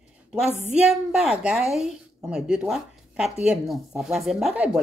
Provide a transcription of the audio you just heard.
Twazyèm bagay, omwen 2, 3, katriyèm non, sa twazyèm bagay, bòl.